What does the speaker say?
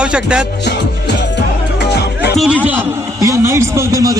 शकतात. या नाईट स्पर्धेमध्ये.